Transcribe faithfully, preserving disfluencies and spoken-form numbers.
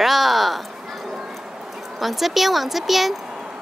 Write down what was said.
热，往这边，往这边。